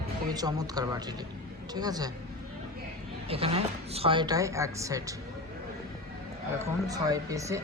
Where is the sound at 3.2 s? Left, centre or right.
Centre.